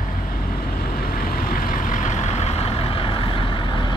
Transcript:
(no speech)